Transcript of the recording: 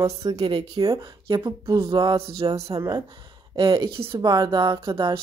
Gerekiyor. Yapıp buzluğa atacağız hemen. 2 su bardağı kadar.